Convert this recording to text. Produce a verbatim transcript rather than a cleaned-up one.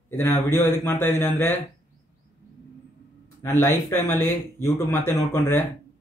ಇದನ್ನ ವಿಡಿಯೋ ಎದಕ್ಕೆ ಮಾಡ್ತಾ ಇದ್ದೀನಿ ಅಂದರೆ, ನನ್ನ ಲೈಫ್ ಟೈಮಲ್ಲಿ ಯೂಟ್ಯೂಬ್ ಮತ್ತೆ ನೋಡಿಕೊಂಡ್ರೆ.